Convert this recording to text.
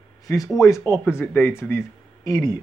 See, it's always opposite day to these idiots.